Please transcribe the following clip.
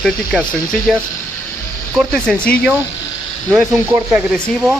Estéticas sencillas, corte sencillo, no es un corte agresivo.